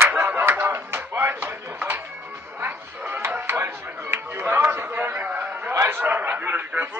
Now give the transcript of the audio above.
Юра, микрофон.